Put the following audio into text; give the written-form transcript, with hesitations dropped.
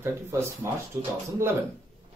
31st March 2011.